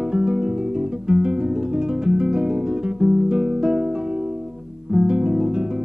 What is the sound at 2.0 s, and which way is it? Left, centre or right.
Music, right.